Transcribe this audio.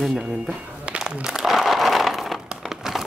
양인데?